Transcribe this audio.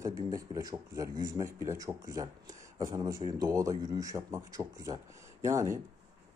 Binmek bile çok güzel, yüzmek bile çok güzel. Efendime söyleyeyim, doğada yürüyüş yapmak çok güzel. Yani.